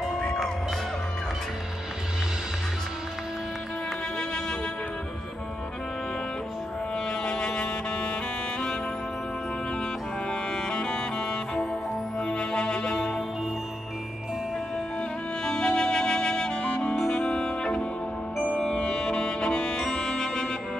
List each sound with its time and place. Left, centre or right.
0.2 s music: centre
7.1 s music: centre
10.5 s music: centre
15.4 s music: centre